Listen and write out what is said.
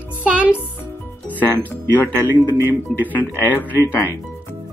Sam's. Sam's. You are telling the name different every time.